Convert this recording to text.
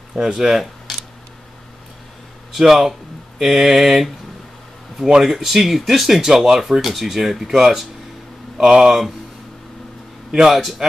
How's that? So, and if you want to go, see, this thing's got a lot of frequencies in it because, you know, it's